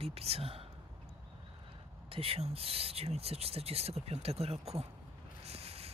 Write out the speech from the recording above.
Lipca 1945 roku.